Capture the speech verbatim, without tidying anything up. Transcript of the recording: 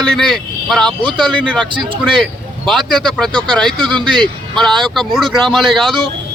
మరి ఆ భూతల్లిని రక్షించుకునే బాధ్యత ప్రతి ఒక్క రైతుది ఉంది. మరి ఆ యొక్క మూడు గ్రామాలే కాదు.